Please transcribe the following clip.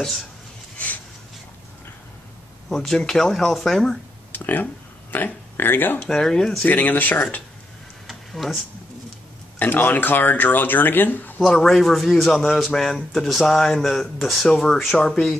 Well, Jim Kelly, Hall of Famer. Yeah. Hey, there you go. There he is. Fitting in the shirt. Well, that's an on-card Jerrel Jernigan. A lot of rave reviews on those, man. The design, the silver Sharpie.